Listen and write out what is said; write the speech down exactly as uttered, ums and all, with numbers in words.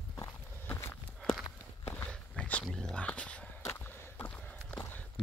Makes me laugh.